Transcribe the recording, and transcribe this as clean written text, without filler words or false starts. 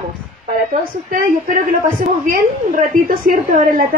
Para todos ustedes, y espero que lo pasemos bien un ratito, ¿cierto? Ahora en la tarde.